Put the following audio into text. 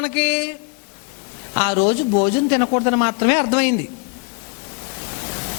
మనకి? ఆ రోజు భోజనం తినకూడదని మాత్రమే అర్థమైంది.